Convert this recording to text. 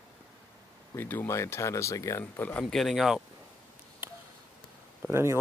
Redo my antennas again, but I'm getting out. But any